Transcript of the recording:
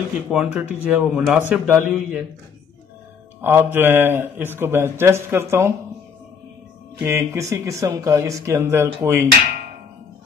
की क्वांटिटी जो है वो मुनासिब डाली हुई है। आप जो है इसको मैं टेस्ट करता हूँ कि किसी किस्म का इसके अंदर कोई।